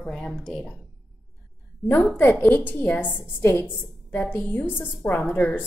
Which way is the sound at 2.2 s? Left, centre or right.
Left.